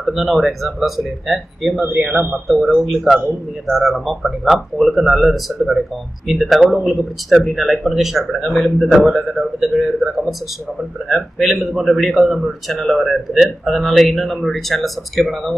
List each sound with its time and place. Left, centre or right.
0.0 s a man's voice: centre
2.0 s a man's voice: centre
2.3 s a man's voice: centre